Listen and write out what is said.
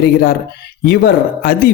வருகிறார். இவர் அதி